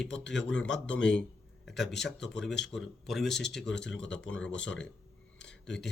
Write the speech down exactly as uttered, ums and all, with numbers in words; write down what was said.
পত্রিকাগুলোর মাধ্যমেই একটা বিষাক্ত পরিবেশ পরিবেশ সৃষ্টি করেছিলেন গত পনেরো বছরে। তো।